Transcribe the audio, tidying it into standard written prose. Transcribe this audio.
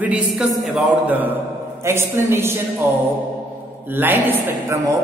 We discuss about the explanation of line spectrum of